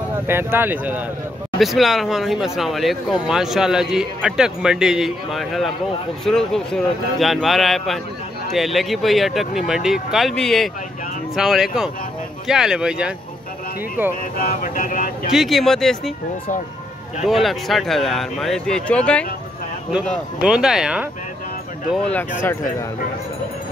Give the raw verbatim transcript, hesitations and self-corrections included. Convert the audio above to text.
पैंतालीस हज़ार। बिस्मिल्लाहिर्रहमानिर्रहीम, अस्सलाम वालेकुम। माशाअल्लाह जी अटक मंडी जी, माशाअल्लाह बहुत खूबसूरत खूबसूरत जानवर आए पन ते लगी पई अटक नी मंडी। कल भी है। अस्सलाम वालेकुम, क्या हाल है भाईजान? ठीक हो? की कीमत है इसकी? दो लाख साठ हज़ार। माने ये चौका है, दोंदा है। हाँ, दो लाख साठ हज़ार। माशाअल्लाह।